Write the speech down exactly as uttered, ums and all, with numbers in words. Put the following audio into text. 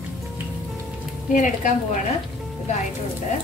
ഞാൻ എടുക്കാൻ പോവാണ്. ഇതായിട്ടുണ്ട്.